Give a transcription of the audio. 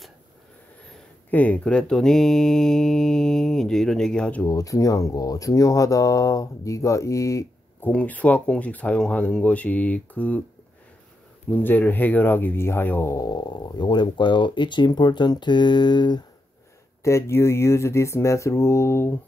오케이, 그랬더니 이제 이런 얘기 하죠. 중요한 거. 중요하다. 네가 이 수학 공식 사용하는 것이 그 문제를 해결하기 위하여. 영어로 해볼까요? It's important that you use this math rule.